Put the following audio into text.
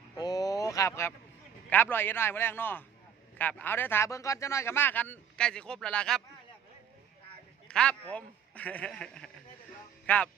โอ้ ครับ ครับ ครับ ร้อยเอ็ดน้อยมื้อแลงเนาะ ครับ เอาเดี๋ยวถ่าเบิ่งก่อน จักหน่อยก็มากัน ใกล้สิครบแล้วล่ะครับ ครับผม ครับ